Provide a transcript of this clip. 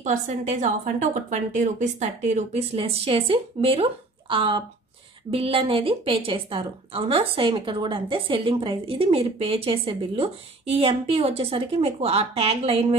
Percentage of అంటే ఒక 20 rupees 30 rupees less చేసి మీరు ఆ బిల్ అనేది పే చేస్తారు, అవునా? సేమ్ ఇక్కడ కూడా అంతే, సెల్లింగ్ ప్రైస్ ఇది మీరు పే చేసే బిల్లు. ఈ ఎంపీ వచ్చేసరికి మీకు ఆ ట్యాగ్ లైన్.